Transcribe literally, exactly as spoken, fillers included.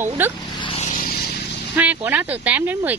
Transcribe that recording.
Thủ Đức. Hoa của nó từ tám đến mười.